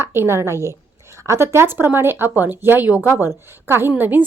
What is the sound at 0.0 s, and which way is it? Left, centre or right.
A woman's voice, right.